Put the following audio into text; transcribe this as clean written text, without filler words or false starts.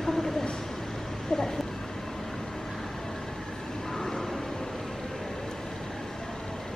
Come look at this. Look at that.